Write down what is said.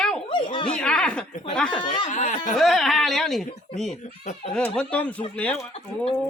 ว นี่ เออ อ้าแล้วนี่ นี่ เออ เพิ่นต้มสุกแล้ว โอ้